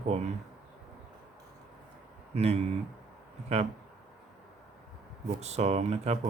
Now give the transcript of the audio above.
ผม1นะครับ บวก2นะครับผม